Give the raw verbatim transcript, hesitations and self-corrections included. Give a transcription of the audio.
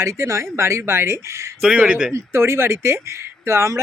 বাড়িতে নয়, বাড়ির বাইরে। তরি বাড়িতে। তরি বাড়িতে। তো আমরা।